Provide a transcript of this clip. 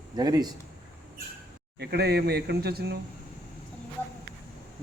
జగదీష్. ఎక్కడి నుంచి వచ్చింది నువ్వు?